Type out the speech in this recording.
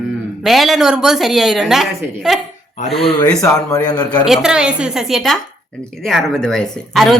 வேலைன்னு வரும்போது சரியாயிரும். ശരി. 60 வயசு ஆண் மாதிரி அங்க இருக்காரு. எத்தனை வயசு சசியேட்டா? എനിക്കിത് 60 വയസ്സ്. 60.